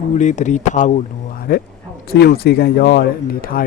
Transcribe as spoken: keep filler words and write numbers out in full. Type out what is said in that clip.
လေးသတိထားဖို့လိုပါတယ်။ဆေးရုံဆေးခန်းရောက်ရတဲ့အနေအထား။